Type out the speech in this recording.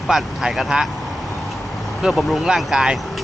ปั้นไข่กระทะ เพื่อบำรุงร่างกาย